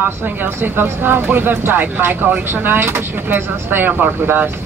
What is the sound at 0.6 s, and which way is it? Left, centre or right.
Speech, right.